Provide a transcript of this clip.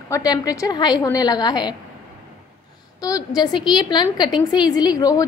और temperature high होने लगा है। तो जैसे कि ये प्लांट कटिंग से इजीली ग्रो हो